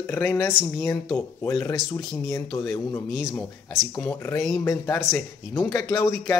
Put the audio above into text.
Renacimiento o el resurgimiento de uno mismo, así como reinventarse y nunca claudicar.